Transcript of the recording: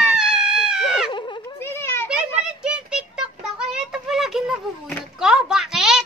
Sino yan? Favorite ko yung TikTok daw. Kaya ito palagi nabubunot ko. Bakit?